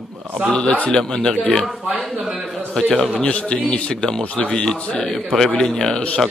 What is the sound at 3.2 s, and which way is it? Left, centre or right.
A man's voice, left.